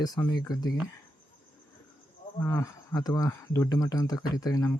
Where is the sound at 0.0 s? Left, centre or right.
Centre.